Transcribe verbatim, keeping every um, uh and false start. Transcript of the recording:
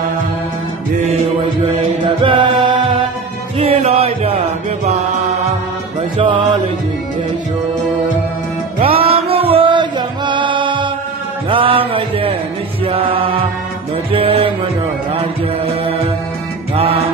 Di wa jwe da be, chi loi da be ba, ba sho le jin Yesu. Ram wo jama, nang a je ni xia, lo je ma do ra je.